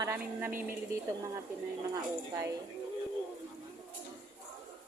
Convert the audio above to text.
Maraming namimili dito mga Pinoy, mga ukay.